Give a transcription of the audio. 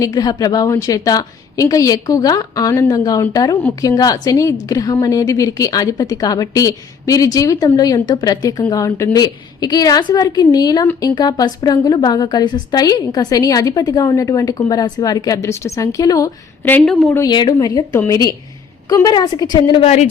శనిగ్రహ ప్రభావం చేత ఇంకా ఎక్కువగా ఆనందంగా ఉంటారు. ముఖ్యంగా శని గ్రహం అనేది వీరికి అధిపతి కాబట్టి వీరి జీవితంలో ఎంతో ప్రత్యేకంగా ఉంటుంది. ఇక ఈ రాశి వారికి నీలం ఇంకా పసుపు రంగులు బాగా కలిసొస్తాయి. ఇంకా శని అధిపతిగా ఉన్నటువంటి కుంభరాశి వారికి అదృష్ట సంఖ్యలు 2, 3, 7 మరియు 9. కుంభరాశికి చెందిన వారి